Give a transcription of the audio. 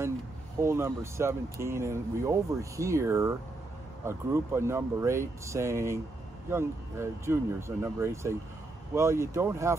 Hole number 17, and we overhear a group of number 8 saying, young juniors on number 8 saying, well, you don't have